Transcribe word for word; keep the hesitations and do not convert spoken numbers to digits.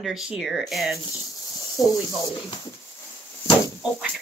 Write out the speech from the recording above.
Under here, and holy moly. Oh my